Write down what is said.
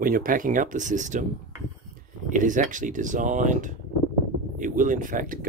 When you're packing up the system, it is actually designed, it will in fact